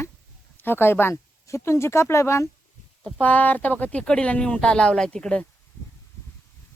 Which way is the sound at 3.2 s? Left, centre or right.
Left.